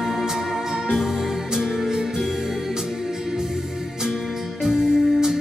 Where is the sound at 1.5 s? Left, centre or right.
Centre.